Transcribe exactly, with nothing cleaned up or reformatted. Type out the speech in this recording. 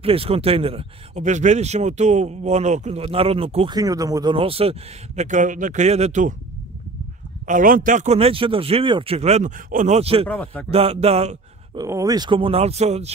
Iz kontejnera. Obezbedit ćemo tu ono, narodnu kuhinju da mu donose, neka, neka jede tu. Ali on tako neće da živi, očigledno. On hoće da, da ovi iz komunalca.